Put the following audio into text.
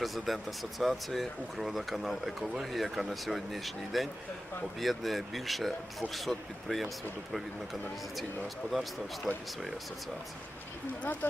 Президент асоціації «Укрводоканал Екологія», яка на сьогоднішній день об'єднує більше 200 підприємств водопровідно-каналізаційного господарства в складі своєї асоціації. Ну, то.